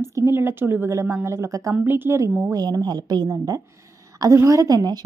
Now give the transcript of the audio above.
സ്കിന്നിലുള്ള ചുളിവുകൾ മങ്ങലുകളൊക്കെ completely remove ചെയ്യാനും help ചെയ്യുന്നുണ്ട്. അതുപോലെ തന്നെ.